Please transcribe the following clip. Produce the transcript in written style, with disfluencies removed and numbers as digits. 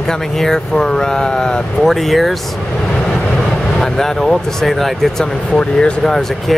Coming here for 40 years. I'm that old to say that I did something 40 years ago. I was a kid.